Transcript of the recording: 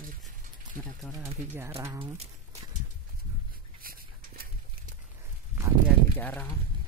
मैं थोड़ा अभी जा रहा हूँ, आगे आगे जा रहा हूँ।